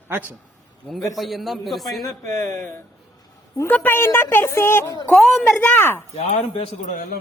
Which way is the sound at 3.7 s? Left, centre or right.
Left.